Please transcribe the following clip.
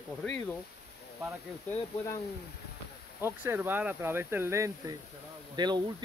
Recorrido para que ustedes puedan observar a través del lente de lo último.